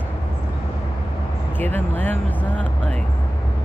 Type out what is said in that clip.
Giving limbs up, like.